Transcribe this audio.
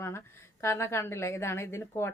കാരണം കണ്ടില്ല, ഇതാണ് ഇതിന്.